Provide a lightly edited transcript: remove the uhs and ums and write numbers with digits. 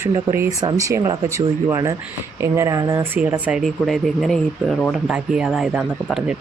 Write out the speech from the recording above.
കുറേ സംശയങ്ങളൊക്കെ ചോദിക്കുവാണ്. എങ്ങനെയാണ് സീയുടെ സൈഡിൽ കൂടെ ഇതെങ്ങനെ ഈ റോഡുണ്ടാക്കി, അതാ ഇതാന്നൊക്കെ പറഞ്ഞിട്ട്.